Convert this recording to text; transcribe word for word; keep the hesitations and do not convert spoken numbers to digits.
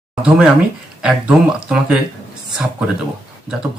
মাধ্যমে আমি একদম তোমাকে সাফ করে দেবো, যাতে।